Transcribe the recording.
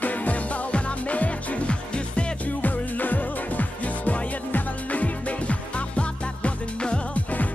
Remember when I met you, you said you were in love. You swore you'd never leave me. I thought that was enough.